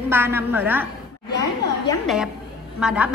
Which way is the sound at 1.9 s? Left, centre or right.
Centre.